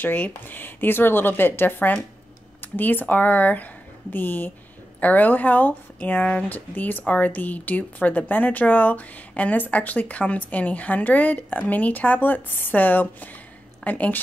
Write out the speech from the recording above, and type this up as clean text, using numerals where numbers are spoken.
These were a little bit different. These are the AeroHealth, and these are the dupe for the Benadryl, and this actually comes in 100 mini tablets, so I'm anxious.